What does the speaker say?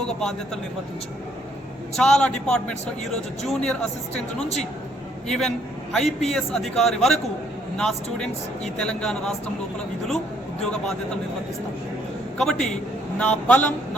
బాధ్యతలు నిర్వర్తించారు. చాలా డిపార్ట్మెంట్స్లో ఈరోజు జూనియర్ అసిస్టెంట్ నుంచి ఈవెన్ ఐపీఎస్ అధికారి వరకు నా స్టూడెంట్స్ ఈ తెలంగాణ రాష్ట్రం లోపల విధులు, ఉద్యోగ బాధ్యతలు నిర్వర్తిస్తారు. కాబట్టి నా బలం, నా